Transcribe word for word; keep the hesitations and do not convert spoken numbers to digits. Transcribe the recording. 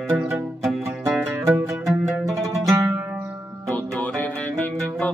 دو دو ري ري مي مي فا.